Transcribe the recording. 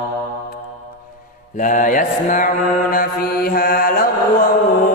لا يسمعون فيها لغوا.